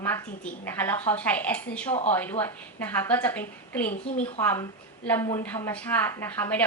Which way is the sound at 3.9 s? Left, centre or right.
Left.